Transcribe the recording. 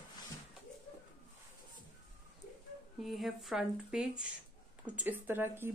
ये है front page, कुछ इस तरह की।